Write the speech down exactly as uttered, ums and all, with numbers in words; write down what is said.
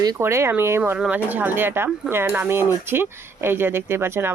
করে আমি এই মরল মাছের ঝাল দেওয়াটা নামিয়ে নিচ্ছি। এই যে দেখতে পাচ্ছেন।